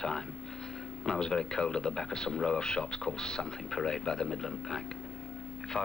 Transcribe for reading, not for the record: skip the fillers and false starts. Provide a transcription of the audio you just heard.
Time. And I was very cold at the back of some row of shops called Something Parade by the Midland Bank. If I